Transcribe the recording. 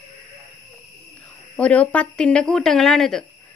ഓരോ 10ന്റെ കൂട്ടങ്ങളാണിത്.